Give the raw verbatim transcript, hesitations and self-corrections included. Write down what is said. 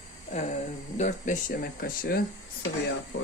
dört beş yemek kaşığı sıvı yağ koydum.